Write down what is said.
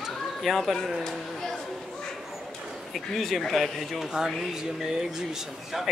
यहाँ पर एक म्यूज़ियम टाइप है जो। हाँ, म्यूजियम है, एग्जीबिशन।